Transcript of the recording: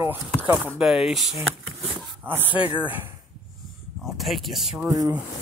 A couple days, so I figure I'll take you through.